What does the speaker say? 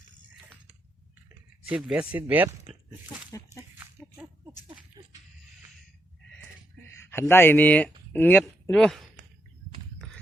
ซิดเบ็ด ซิดเบ็ด คันได้นี่เงียดอยู่